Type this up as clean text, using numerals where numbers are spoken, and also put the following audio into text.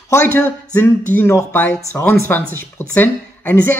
Heute sind die noch bei 22%. Eine sehr